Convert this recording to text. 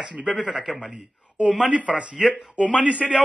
Assimi, bɛɛ bɛ fɛ ka kɛ Mali ye. O man di Faransi ye, o man di CEDEAO.